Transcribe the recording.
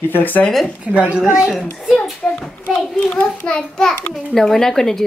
You feel excited? Congratulations. I'm going to shoot the baby with my Batman. No, we're not going to do